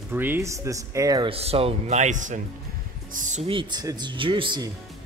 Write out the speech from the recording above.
Breeze, this air is so nice and sweet, it's juicy.